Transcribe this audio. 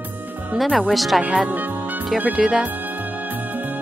And then I wished I hadn't. Do you ever do that?